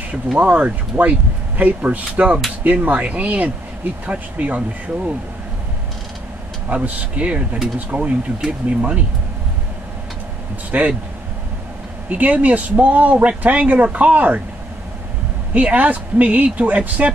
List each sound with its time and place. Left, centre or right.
0.4 s speech: right
6.7 s speech: right
8.4 s speech: right
10.7 s speech: right
12.1 s speech: right
15.5 s speech: right